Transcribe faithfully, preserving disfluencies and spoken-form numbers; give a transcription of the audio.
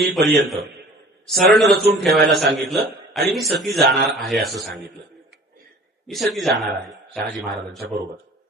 येईपर्यंत सरण रचून ठेवायला सांगितलं आणि मी सती जाणार आहे असं सांगितलं. मी सती जाणार आहे शहाजी महाराजांच्या बरोबर.